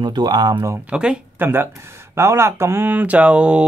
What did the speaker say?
都啱咯。OK，得唔得？嗱好啦，咁就。